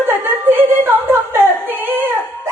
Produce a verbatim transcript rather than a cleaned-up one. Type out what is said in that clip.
แต่ท่านพี่ที่น้องทำแบบนี้